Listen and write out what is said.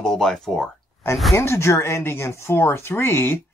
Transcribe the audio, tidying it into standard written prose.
By 4. An integer ending in 4, 3